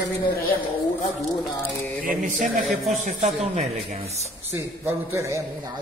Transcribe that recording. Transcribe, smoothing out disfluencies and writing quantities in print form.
Esamineremo una ad una e mi sembra che fosse stato un Elegance. Sì, valuteremo un